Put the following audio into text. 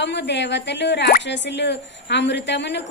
దేవతలు రాక్షసులు అమృతమును.